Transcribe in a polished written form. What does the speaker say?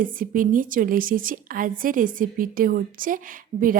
Recipe নিয়ে চলে এসেছি। আজ যে রেসিপিটি হচ্ছে।